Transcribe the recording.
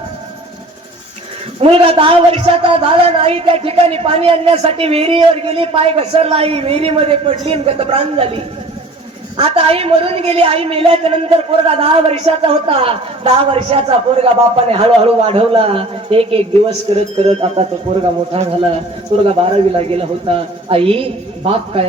मुलगा 10 वर्षाचा झाला नाही, त्या ठिकाणी पाणी आणण्यासाठी विहिरीवर गेली, पाय घसरला, आई विहिरीमध्ये पडली आणि गतप्राण झाली. आता आई मरून गेली. आई मेल्याच्या नंतर पोरगा 10 वर्षाचा होता. 10 वर्षाचा पोरगा बापाने हळूहळू वाढवला. एक एक दिवस करत करत आता तो पोरगा मोठा झाला. पोरगा 12वीला गेला होता. आई बाप काय.